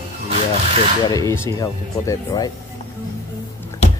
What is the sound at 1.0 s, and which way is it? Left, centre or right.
Speech, centre.